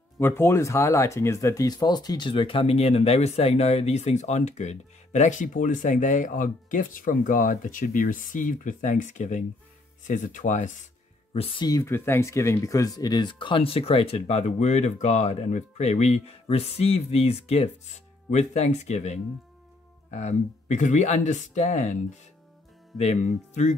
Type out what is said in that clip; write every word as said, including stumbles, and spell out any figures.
What Paul is highlighting is that these false teachers were coming in and they were saying, no, these things aren't good. But actually, Paul is saying they are gifts from God that should be received with thanksgiving. He says it twice, received with thanksgiving, because it is consecrated by the word of God and with prayer. We receive these gifts with thanksgiving, um, because we understand them through